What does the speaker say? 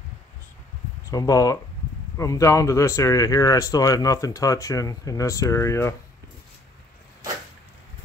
So I'm down to this area here. I still have nothing touching in this area.